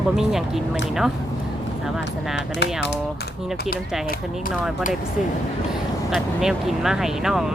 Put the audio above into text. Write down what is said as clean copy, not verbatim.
บ่มีหยังกินมื้อนี้เนาะ สาวาสนาก็ได้เอามีน้ำจิตน้ำใจให้เพิ่นนิดหน่อยพอได้ไปซื้อ ก็แนวกินมาให้น้อง.